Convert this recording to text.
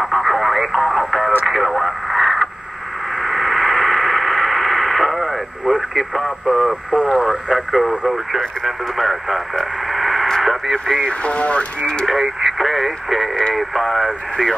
Papa 4 Echo Hotel Kilo 1. All right, Whiskey Papa 4 Echo Hotel checking into the marathon test. WP4EHK, KA5CR.